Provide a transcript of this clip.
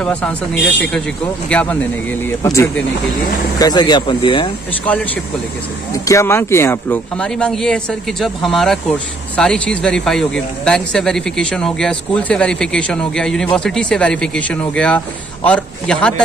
लोकसभा सांसद नीरज शेखर जी को ज्ञापन देने के लिए, पत्र देने के लिए। कैसा ज्ञापन दिए हैं? स्कॉलरशिप को लेके सर। क्या मांग किए हैं आप लोग? हमारी मांग ये है सर कि जब हमारा कोर्स सारी चीज वेरीफाई होगी, बैंक से वेरिफिकेशन हो गया, स्कूल से वेरिफिकेशन हो गया, यूनिवर्सिटी से वेरिफिकेशन हो गया, और यहाँ तक।